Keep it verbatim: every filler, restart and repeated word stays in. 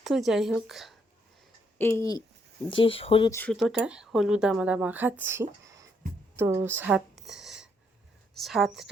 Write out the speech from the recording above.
তো যাই হোক, এই যে হলুদ সুতোটা হলুদ আমরা মাখাচ্ছি, তো সাত সাতটা।